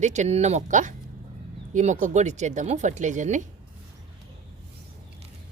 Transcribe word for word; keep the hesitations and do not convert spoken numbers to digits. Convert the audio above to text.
ఇది చిన్న మొక్క, ఈ మొక్కకు కూడా ఇచ్చేద్దాము ఫర్టిలైజర్ని.